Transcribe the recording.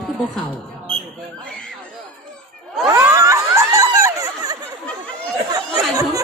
คือบ่เข้า หันผม